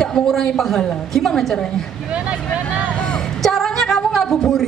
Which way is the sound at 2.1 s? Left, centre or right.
Right.